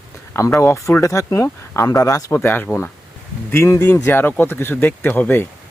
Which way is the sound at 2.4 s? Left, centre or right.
Left.